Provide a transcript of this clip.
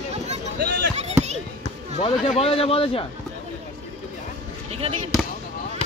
बहुत अच्छा बहुत अच्छा बहुत अच्छा।